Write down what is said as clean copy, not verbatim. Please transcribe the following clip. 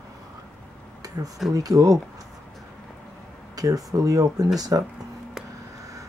Carefully open this up.